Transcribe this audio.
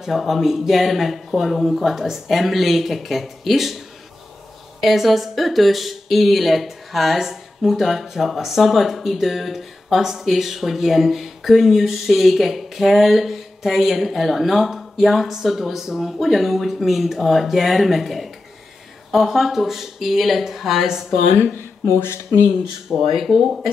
A mi gyermekkorunkat, az emlékeket is. Ez az ötös életház mutatja a szabad időt, azt is, hogy ilyen könnyűségekkel teljen el a nap, játszadozzunk, ugyanúgy, mint a gyermekek. A hatos életházban most nincs bolygó.